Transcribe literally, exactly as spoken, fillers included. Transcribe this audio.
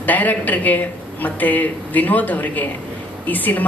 ಡೈರೆಕ್ಟರ್ಗೆ ಮತ್ತು ವಿನೋದ್ ಅವರಿಗೆ ಈ ಸಿನಿಮಾ.